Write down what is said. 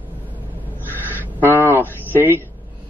Oh, see?